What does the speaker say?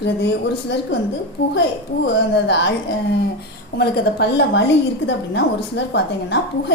ஒரு சிலருக்கு வந்து புகை அந்த உங்களுக்கு அந்த பல்ல வலி இருக்குது அப்படின்னா ஒரு சிலர் பார்த்தீங்கன்னா புகை.